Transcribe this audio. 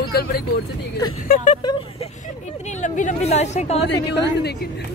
कल बड़े गौर से देख रहे। इतनी लंबी लंबी लाशें कहाँ से निकल? देखे।